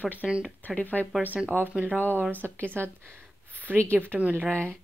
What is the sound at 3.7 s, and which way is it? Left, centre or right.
Speech, left.